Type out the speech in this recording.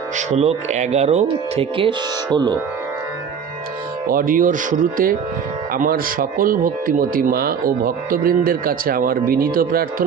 শ্লোক 11 থেকে 16। অডিওর শুরুতে আমার সকল ভক্তিমতী মা ও ভক্তবৃন্দের কাছে আমার বিনীত প্রার্থনা।